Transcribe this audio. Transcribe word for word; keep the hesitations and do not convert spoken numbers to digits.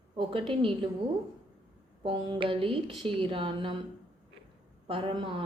ఒకటి నిలువు పొంగలి క్షీరాన్నం. పరమా.